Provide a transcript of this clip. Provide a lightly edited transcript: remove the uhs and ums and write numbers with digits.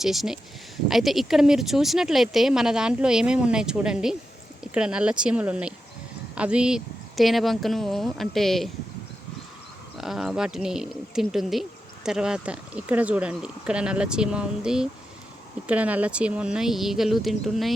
చేసినాయి. అయితే ఇక్కడ మీరు చూసినట్లయితే మన దాంట్లో ఏమేమి ఉన్నాయి చూడండి. ఇక్కడ నల్ల చీమలు ఉన్నాయి. అవి తేనె బంకను అంటే వాటిని తింటుంది. తర్వాత ఇక్కడ చూడండి, ఇక్కడ నల్ల చీమ ఉంది, ఇక్కడ నల్ల చీమ ఉన్నాయి, ఈగలు తింటున్నాయి.